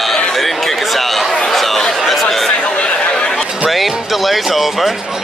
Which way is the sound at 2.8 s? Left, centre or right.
Centre.